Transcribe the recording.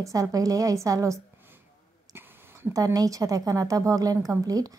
एक साल पहिले, एहि साल तऽ नहि छथि एखन, एतऽ भऽ गेलनि कम्प्लीट।